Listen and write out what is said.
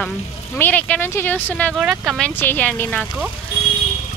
మీరు ఎక్కడి నుంచి చూస్తున్నా కూడా కమెంట్ చేయండి నాకు.